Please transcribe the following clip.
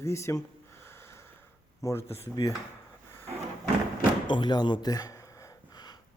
8. Можете собі оглянути.